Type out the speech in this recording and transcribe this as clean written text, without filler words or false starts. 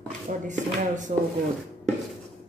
Oh, this smells so good.